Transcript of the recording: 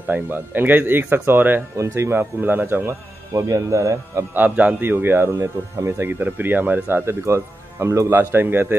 Time बाद। And guys एक शख्स और है, उनसे ही मैं आपको मिलाना चाहूँगा, वो अभी अंदर है। अब आप जानते ही होगे यार उन्हें तो, हमेशा की तरह प्रिया हमारे साथ है, because हम लोग लास्ट टाइम गए थे।